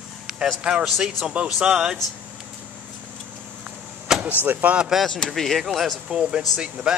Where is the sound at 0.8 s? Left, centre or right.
Centre.